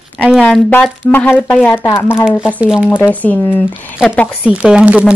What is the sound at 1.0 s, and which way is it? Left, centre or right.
Speech, left.